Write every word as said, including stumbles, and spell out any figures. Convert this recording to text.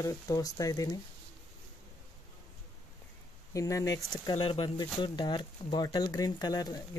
ತೋರಿಸ್ತಾ ಇದ್ದೀನಿ. ಇನ್ನು ನೆಕ್ಸ್ಟ್ ಕಲರ್ ಬಂದ್ಬಿಟ್ಟು dark bottle green colour.